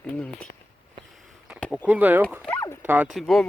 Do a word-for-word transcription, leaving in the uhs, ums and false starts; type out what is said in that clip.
Evet. Okul da yok. Tatil bol.